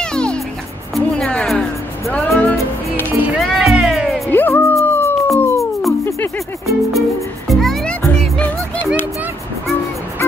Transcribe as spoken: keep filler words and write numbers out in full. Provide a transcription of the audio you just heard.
Venga, una, dos y tres. ¡Yujú! Ahora tenemos que saltar.